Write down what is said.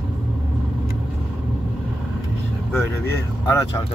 İşte böyle bir araç arkadaşlar.